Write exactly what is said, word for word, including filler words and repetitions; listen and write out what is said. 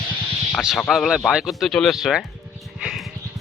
আর সকালবেলায় বাই করতে চলে এসছো? হ্যাঁ।